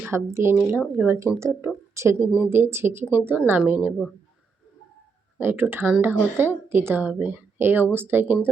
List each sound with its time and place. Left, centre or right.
0.1 s speech: right
2.1 s speech: right
5.4 s speech: right